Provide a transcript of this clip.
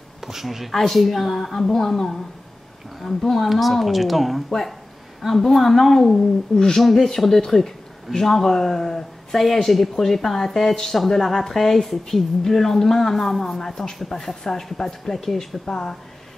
Pour changer? Ah, j'ai eu un bon un an, hein. Un bon un an. Ça prend du temps, hein. Ouais. Un bon un an où je jonglais sur deux trucs. Genre, ça y est, j'ai des projets plein la tête, je sors de la rat race, et puis le lendemain, non, non, mais attends, je peux pas faire ça, je peux pas tout plaquer, je peux pas.